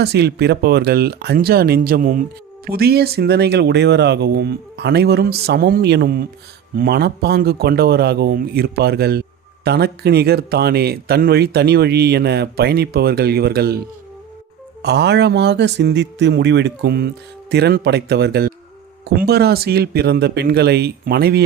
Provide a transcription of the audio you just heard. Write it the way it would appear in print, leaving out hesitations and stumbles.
ராசியில் பிறப்பவர்கள் அஞ்சா நெஞ்சமும் புதிய சிந்தனைகள் உடையவராகவும் அனைவரும் சமம் எனும் மனப்பாங்கு கொண்டவராகவும் இருப்பார்கள். தனக்கு நிகர் தானே, தன் வழி தனி வழி என பயணிப்பவர்கள் இவர்கள். ஆழமாக சிந்தித்து முடிவெடுக்கும் திறன் படைத்தவர்கள். கும்பராசியில் பிறந்த பெண்களை மனைவி.